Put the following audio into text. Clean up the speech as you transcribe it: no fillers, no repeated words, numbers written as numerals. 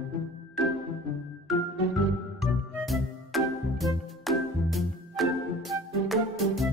(no speech)